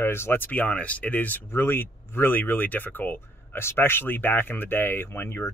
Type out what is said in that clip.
Because let's be honest, it is really, really, really difficult, especially back in the day when you were